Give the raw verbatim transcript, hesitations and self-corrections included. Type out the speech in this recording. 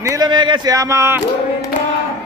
Neelamegha Shyama.